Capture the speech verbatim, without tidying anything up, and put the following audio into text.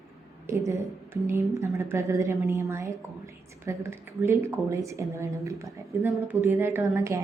ഇത് പിന്നെയും നമ്മുടെ പ്രകൃതി രമണീയമായ കോളേജ്, പ്രകൃതിക്കുള്ളിൽ കോളേജ് എന്ന് വേണമെങ്കിൽ പറയാം. ഇത് നമ്മൾ പുതിയതായിട്ട് വന്ന.